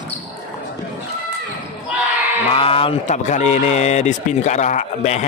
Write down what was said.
Mantap kali ini di spin ke arah backhand.